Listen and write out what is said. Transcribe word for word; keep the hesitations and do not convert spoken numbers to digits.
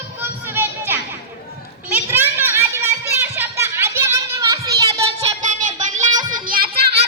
खूप शुभेच्छा. मित्रांनो, आदिवासी हा शब्द आदी आणि वासी या दोन शब्दाने बनला असून याचा.